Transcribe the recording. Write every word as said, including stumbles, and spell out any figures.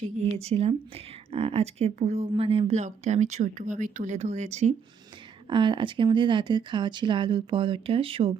গিয়েছিলাম। আজকে পুরো মানে ব্লগটা আমি ছোট্টভাবেই তুলে ধরেছি। আর আজকে আমাদের রাতের খাওয়া ছিল আলুর পরোটা, সবজি।